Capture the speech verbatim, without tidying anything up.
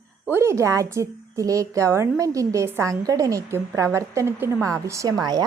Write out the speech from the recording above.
ഒരു രാജ്യത്തിലെ ഗവൺമെൻറ്റിൻ്റെ സംഘടനയ്ക്കും പ്രവർത്തനത്തിനുമാവശ്യമായ.